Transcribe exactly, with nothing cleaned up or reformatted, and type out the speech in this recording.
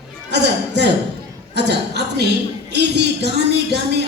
আচ্ছা, যাই হোক, আচ্ছা, আপনি এই যে গানে গানে।